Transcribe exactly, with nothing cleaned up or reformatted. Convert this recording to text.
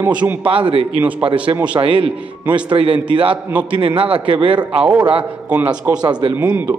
Un Padre y nos parecemos a Él. Nuestra identidad no tiene nada que ver ahora con las cosas del mundo.